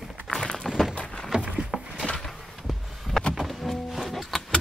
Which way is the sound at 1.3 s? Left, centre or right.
Right.